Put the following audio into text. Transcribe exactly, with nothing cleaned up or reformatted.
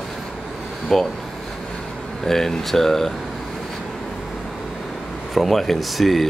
Board, and uh, from what I can see,